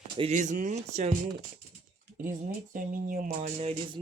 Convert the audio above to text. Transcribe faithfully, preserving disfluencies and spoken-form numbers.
Різниця, ну, різниця мінімальна, різниця.